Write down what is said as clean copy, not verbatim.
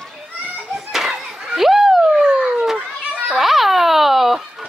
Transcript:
Wow.